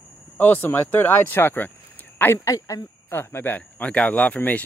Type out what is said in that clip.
Also, my third eye chakra. My bad. I got a lot of information.